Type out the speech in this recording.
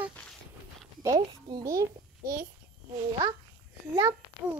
This leaf is buah labu.